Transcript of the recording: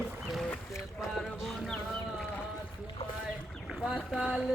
করতে পারবো না তোমায় পাতাল।